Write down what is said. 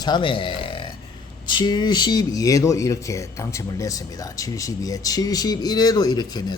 3회 72회도 이렇게 당첨을 냈습니다. 72회, 71회도 이렇게 냈습니다.